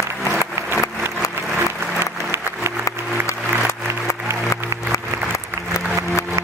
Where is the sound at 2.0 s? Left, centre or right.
Right.